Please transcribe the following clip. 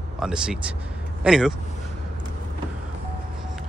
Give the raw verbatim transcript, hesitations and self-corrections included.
on the seat. Anywho.